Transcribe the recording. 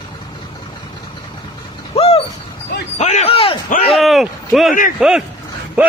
Oh, oh, oh.